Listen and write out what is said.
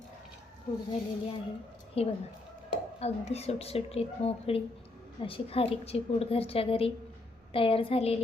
पूड झालेली आहे. ही बघा, अगदी सुटसुटीत मोकळी अशी खारीकची पूड घरच्या घरी तयार झालेली.